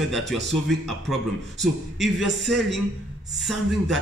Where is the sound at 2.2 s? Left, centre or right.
Left.